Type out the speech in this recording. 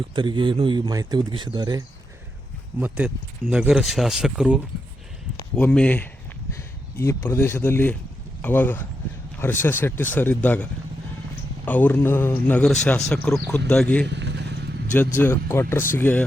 ಆಯುಕ್ತರಿಗೆ ಏನು ಈ ಮಾಹಿತಿ ಒದಗಿಸಿದ್ದಾರೆ. ಮತ್ತು ನಗರ ಶಾಸಕರು ಒಮ್ಮೆ ಈ ಪ್ರದೇಶದಲ್ಲಿ ಅವಾಗ ಹರ್ಷ ಶೆಟ್ಟಿ ಸರ್ ಇದ್ದಾಗ ಅವ್ರನ್ನ ನಗರ ಶಾಸಕರು ಖುದ್ದಾಗಿ ಜಡ್ಜ್ ಕ್ವಾರ್ಟರ್ಸ್ಗೆ.